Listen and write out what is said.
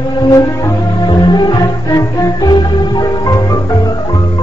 (no speech)